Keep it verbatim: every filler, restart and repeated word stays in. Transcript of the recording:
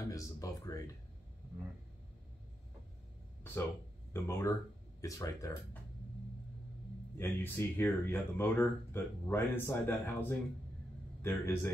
Is above grade. Mm. So the motor, it's right there. And you see here, you have the motor, but right inside that housing, there is a